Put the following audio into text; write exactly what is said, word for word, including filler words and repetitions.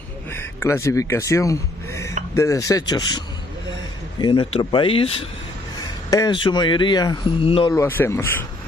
Clasificación de desechos. En nuestro país, en su mayoría, no lo hacemos.